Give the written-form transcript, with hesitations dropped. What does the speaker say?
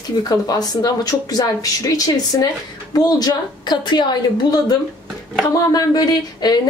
Bir kalıp aslında ama çok güzel pişiriyor. İçerisine bolca katı yağ ile buladım. Tamamen böyle.